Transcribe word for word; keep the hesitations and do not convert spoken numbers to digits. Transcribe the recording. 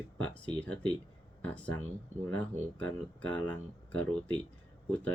Vippasīdati, asammūḷho kālaṃ karoti, uttariṃ.